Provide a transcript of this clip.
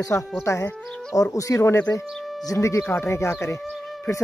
ऐसा होता है और उसी रोने पे ज़िंदगी काट रहे हैं, क्या करें। फिर से।